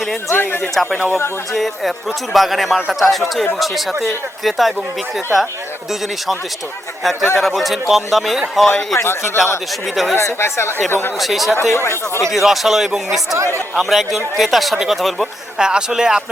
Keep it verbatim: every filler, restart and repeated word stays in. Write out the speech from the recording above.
যে এই যে চাঁপাইনবাবগঞ্জের আহ, প্রচুর বাগানে মালটা চাষ হচ্ছে এবং সেই সাথে ক্রেতা এবং বিক্রেতা দুজনেই সন্তুষ্ট। আহ, ক্রেতারা বলছেন কম দামে হয় এটি কিনতে আমাদের সুবিধা হয়েছে এবং সেই সাথে এটি রসালো এবং মিষ্টি। আমরা একজন ক্রেতার সাথে কথা বলবো। আহ, আসলে আপনার।